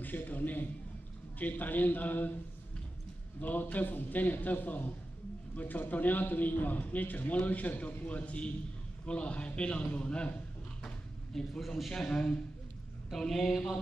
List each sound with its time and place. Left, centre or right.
0.0 s a man's voice: left
3.3 s a man's voice: left
11.6 s a man's voice: centre
13.1 s a man's voice: centre